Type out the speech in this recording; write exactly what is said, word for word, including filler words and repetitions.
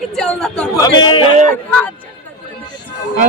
আল্লাহ তারপরে।